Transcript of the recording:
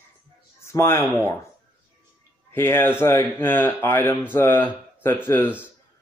Smile More. He has items such as